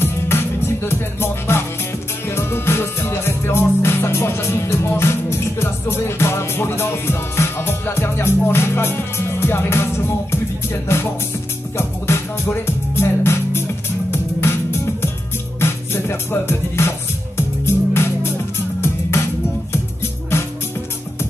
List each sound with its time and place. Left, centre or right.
0.0 s music: left